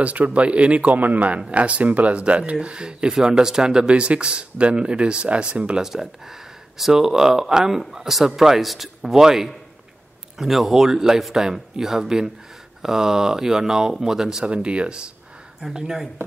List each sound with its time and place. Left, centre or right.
0.0 s speech: right
5.8 s speech: centre
14.4 s speech: right
15.6 s speech: centre